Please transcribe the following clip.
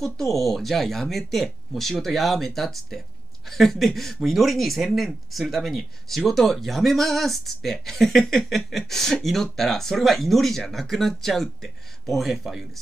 ことをじゃあやめて、もう仕事やめたっつって。で、もう祈りに専念するために仕事をやめますっつって祈ったら、それは祈りじゃなくなっちゃうって、ボンヘッファー言うんです。